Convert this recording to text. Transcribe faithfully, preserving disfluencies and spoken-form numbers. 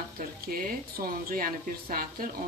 Ki, sonuncu, yəni bir saatdır.